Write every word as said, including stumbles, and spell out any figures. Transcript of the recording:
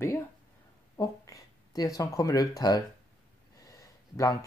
B. Och det som kommer ut här, blank.